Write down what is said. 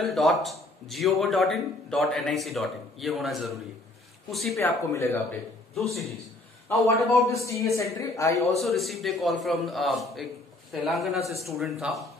.gov.in .nic.in ये होना जरूरी है, उसी पे आपको मिलेगा अपडेट। दूसरी चीज, now what about this TS entry? I also received a call from एक तेलंगाना से स्टूडेंट था।